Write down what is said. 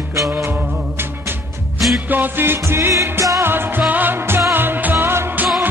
Chicos y chicas van cantando.